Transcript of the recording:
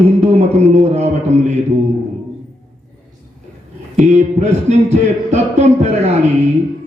హిందూ మతంలో రావటం లేదు. ఈ ప్రశ్నించే తత్వం పెరగాలి.